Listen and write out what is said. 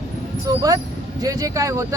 सोबत जे जे काय होतं.